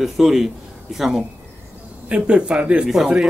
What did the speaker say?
Processori, diciamo, e per fare diciamo,